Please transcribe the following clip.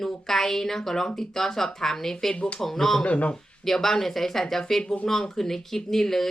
นูไก่นะก็ลองติดต่อสอบถามใน Facebook ของน้อง เดี๋ยวก่อนเด้อน้อง เดี๋ยวบ่าวเหนือสายอีสานจะ Facebook น้องขึ้นในคลิปนี้เลย